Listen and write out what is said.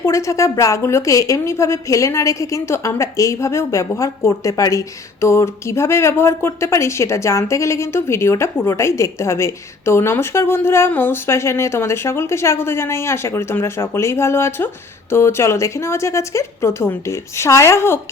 পড়ে থাকা ব্রাগুলোকে এমনিভাবে ফেলে না রেখে কিন্তু আমরা এইভাবেও ব্যবহার করতে পারি। তো কিভাবে ব্যবহার করতে পারি সেটা জানতে গেলে কিন্তু ভিডিওটা পুরোটাই দেখতে হবে। তো নমস্কার বন্ধুরা, মৌস ফ্যাশনে তোমাদের সকলকে স্বাগত জানাই। আশা করি তোমরা সকলেই ভালো আছো। তো চলো দেখে নেওয়া যাক আজকের প্রথম টিপস। সায়া হোক।